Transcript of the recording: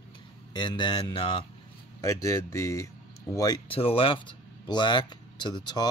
And then I did the white to the left, black to the top.